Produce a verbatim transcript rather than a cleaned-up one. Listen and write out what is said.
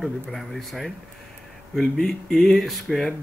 To the primary side will be A square.